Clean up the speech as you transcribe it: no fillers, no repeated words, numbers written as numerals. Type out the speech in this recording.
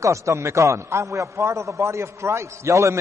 Rakastammekaan. And we are part of the body of Christ. Ja olemme